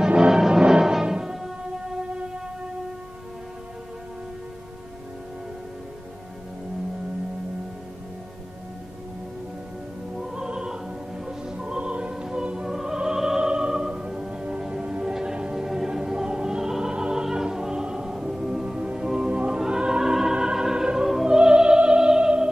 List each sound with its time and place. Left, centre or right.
0.3 s music: centre
10.3 s music: right
12.6 s opera: centre
13.4 s music: right
16.9 s music: right
19.6 s opera: centre
21.4 s opera: right